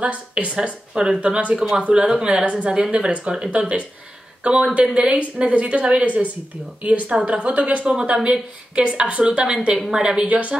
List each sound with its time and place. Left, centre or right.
0.0 s a woman's voice: right
10.2 s speech: right